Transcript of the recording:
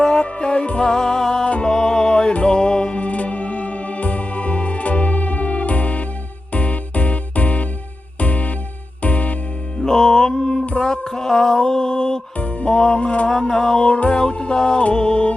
รักใจพาลอยลม หลงรักเขา มองหาเงาแล้วเจ้า